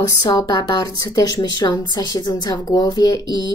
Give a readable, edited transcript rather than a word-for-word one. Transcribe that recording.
Osoba bardzo też myśląca, siedząca w głowie i